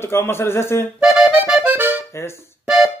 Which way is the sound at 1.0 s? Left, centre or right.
Centre.